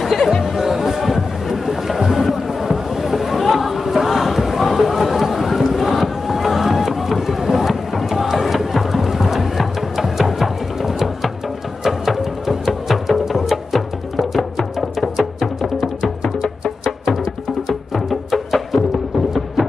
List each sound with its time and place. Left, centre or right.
0.0 s music: centre
0.6 s music: centre
2.3 s a sound: centre
11.8 s music: centre
14.8 s music: centre
16.0 s music: centre
17.6 s music: centre